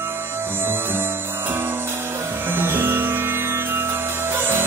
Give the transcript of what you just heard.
(no speech)